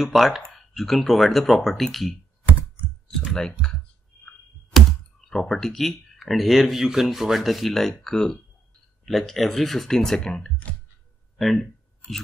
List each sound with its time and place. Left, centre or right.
0.0 s speech: centre
3.3 s speech: centre
4.7 s computer keyboard: centre
5.3 s speech: centre